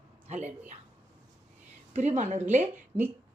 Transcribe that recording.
அல்லேலூயா. பிரியமானவர்களே,